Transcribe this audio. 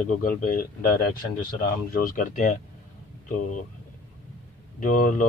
Google पे direction जिस तरह हम यूज़ करते हैं, तो जो लोग।